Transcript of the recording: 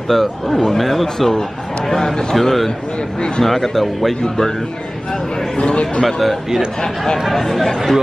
Oh man, it looks so good. No, I got the Wagyu burger. I'm about to eat it. We